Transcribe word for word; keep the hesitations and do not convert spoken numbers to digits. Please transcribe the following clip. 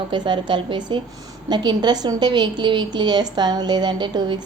ఒకేసారి కలిపేసి నాకు ఇంట్రెస్ట్ ఉంటే వీక్లీ వీక్లీ చేస్తాను, లేదంటే టూ వీక్స్.